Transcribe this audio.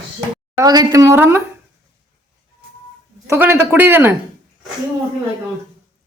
ಯಾವಾಗೈತಿ ಮೊಹರಮ್ಮ? ತಗೊಂಡಿದ್ದ ಕುಡಿದೇನ.